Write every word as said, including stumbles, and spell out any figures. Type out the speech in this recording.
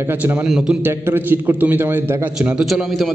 দেখাচ্ছে না, মানে নতুন ট্র্যাক্টরের চিট কোড তুমি তোমাদের দেখাচ্ছ না। তো চলো আমি তোমাদের।